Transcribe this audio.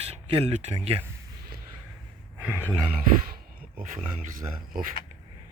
Gel lütfen gel. Ulan of. Of ulan Rıza. Of.